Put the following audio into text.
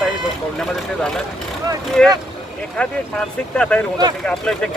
बोलण्यामध्ये ते झालं की एखादी एक मानसिकता तयार होऊन जाते की आपल्या इथे.